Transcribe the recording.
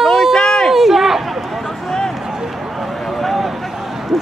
Lùi xe.